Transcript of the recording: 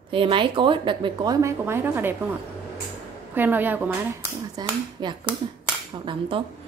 Thì máy cối, đặc biệt cối máy của máy rất là đẹp luôn ạ. Khoen lâu dao của máy đây rất là sáng, gạt cước này, hoạt động tốt.